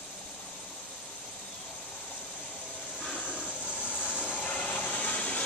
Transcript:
(no speech)